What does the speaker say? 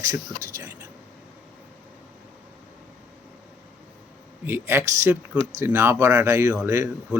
Accept করতে চায় না। এই অ্যাকসেপ্ট করতে না পারাটাই হলো।